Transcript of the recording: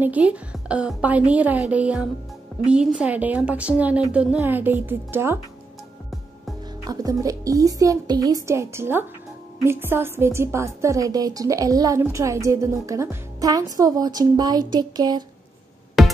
എനിക്ക് പനീർ ആഡ് ചെയ്യാം, beans add ചെയ്യാം, പക്ഷെ ഞാനതൊന്നും ആഡ് ചെയ്തിട്ട. അപ്പോൾ നമ്മുടെ easy and tasty ആയിട്ടുള്ള mix sauce veggie pasta ready ആയിട്ടുണ്ട്. എല്ലാവരും ട്രൈ ചെയ്ത് നോക്കണം. Thanks for watching. Bye, take care.